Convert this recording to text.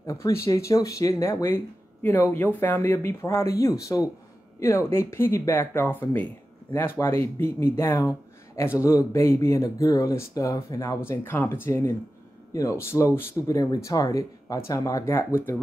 Appreciate your shit, and that way, you know, your family will be proud of you. So, you know, they piggybacked off of me. And that's why they beat me down as a little baby and a girl and stuff. And I was incompetent and, you know, slow, stupid, and retarded by the time I got with the